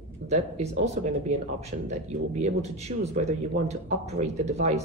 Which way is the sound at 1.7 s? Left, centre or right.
Right.